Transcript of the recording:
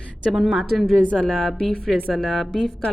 যেমন mutton rezala, beef rezala, beef.